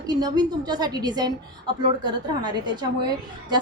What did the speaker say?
की नवीन तुमच्यासाठी design upload करत राहणार आहे. त्याच्यामुळे जास्त.